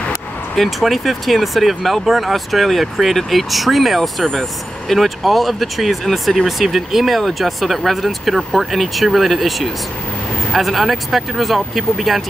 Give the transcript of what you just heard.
In 2015, the city of Melbourne, Australia created a tree mail service in which all of the trees in the city received an email address so that residents could report any tree-related issues. As an unexpected result, people began to